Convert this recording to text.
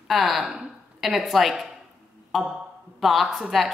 And it's like a box of that